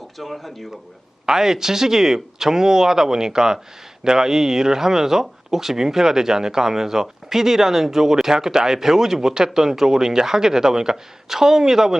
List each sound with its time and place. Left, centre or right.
0.2 s speech: centre
1.3 s speech: centre